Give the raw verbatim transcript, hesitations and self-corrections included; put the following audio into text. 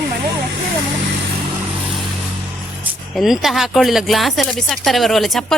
ಎಂತ ಹಾಕೊಳ್ಳಿಲ್ಲ, ಗ್ಲಾಸ್ ಎಲ್ಲ ಬಿಸಾಕ್ತಾರೆ ಬರುವಲ್ಲ ಚಪ್ಪಲ್.